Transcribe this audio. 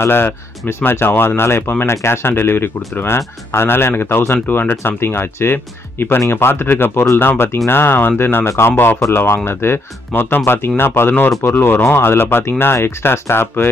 Mismatch ஆகும். அதனால எப்போவுமே நான் cash on delivery கொடுத்துருவேன். அதனால எனக்கு 1200 சம்திங் ஆச்சு. இப்போ நீங்கள் பார்த்துட்டு இருக்க பொருள் தான் பார்த்தீங்கன்னா வந்து நான் அந்த காம்போ ஆஃபரில் வாங்கினது. மொத்தம் பார்த்தீங்கன்னா 11 பொருள் வரும். அதில் பார்த்தீங்கன்னா எக்ஸ்ட்ரா ஸ்டாப்பு,